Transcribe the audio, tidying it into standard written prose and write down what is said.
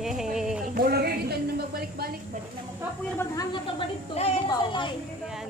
Yay! Dito na magbalik-balik ba? Kapoy maghanga pa ba dito? Ayan.